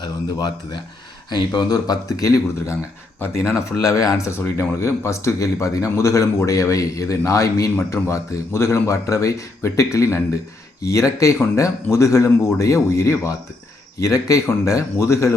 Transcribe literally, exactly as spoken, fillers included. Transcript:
அது வந்து வாத்து தான். இப்போ வந்து ஒரு பத்து கேள்வி கொடுத்துருக்காங்க. பார்த்தீங்கன்னா நான் ஃபுல்லாகவே ஆன்சர் சொல்லிட்டேன் உங்களுக்கு. ஃபஸ்ட்டு கேள்வி பார்த்தீங்கன்னா, முதுகெலும்பு உடையவை எது? நாய், மீன் மற்றும் வாத்து. முதுகெலும்பு அற்றவை வெட்டுக்கிளி, நண்டு. இறக்கை கொண்ட முதுகெலும்பு உடைய உயிரி வாத்து. இறக்கை கொண்ட முதுகெலும்பு.